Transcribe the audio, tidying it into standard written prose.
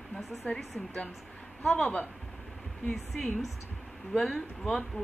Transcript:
Necessary symptoms. However, he seems well worth.